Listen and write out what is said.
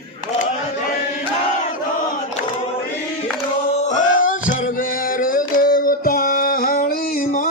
સર્વે રે દેવતા.